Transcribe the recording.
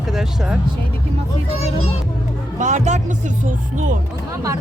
Arkadaşlar. Şeydeki masayı çıkaralım. Bardak mısır soslu. O zaman.